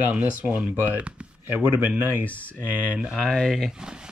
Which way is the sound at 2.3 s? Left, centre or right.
Left.